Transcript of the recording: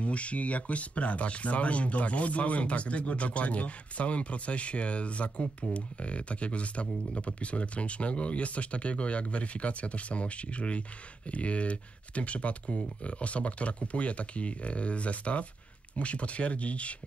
Musi jakoś sprawdzić. Tak, na bazie dowodu osobistego czy dokładnie. Czego? W całym procesie zakupu takiego zestawu do podpisu elektronicznego jest coś takiego jak weryfikacja tożsamości. Jeżeli w tym przypadku osoba, która kupuje taki zestaw, musi potwierdzić